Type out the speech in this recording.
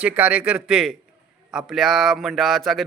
कार्यकर्ते आपल्या मंडळाचा.